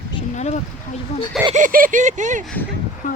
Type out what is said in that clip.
Şunlara bakın, hayvan.